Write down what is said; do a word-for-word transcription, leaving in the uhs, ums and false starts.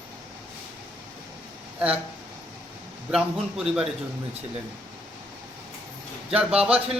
এক ব্রাহ্মণ পরিবারে জন্মেছিলেন, যার বাবা ছিলেন।